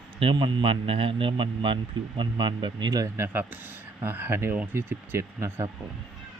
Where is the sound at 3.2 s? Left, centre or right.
Right.